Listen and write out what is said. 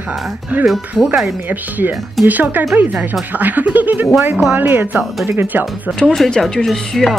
哈，你那个铺盖面皮，你是要盖被子还是要啥呀？歪瓜裂枣的这个饺子，钟水饺就是需要。